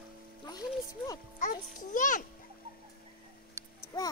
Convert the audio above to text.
My hand is wet. A camp. Well.